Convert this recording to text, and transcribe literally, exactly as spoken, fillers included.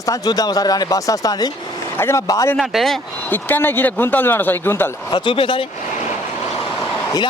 వస్తాను, చూద్దాం సార్. కానీ బస్సు వస్తుంది. అయితే మా బాధ ఏంటంటే ఇక్కడనే గీడ గుంతలు చూడండి సార్, ఈ గుంతలు అది చూపేసారి. ఇలా.